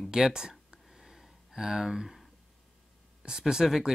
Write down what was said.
Git, specifically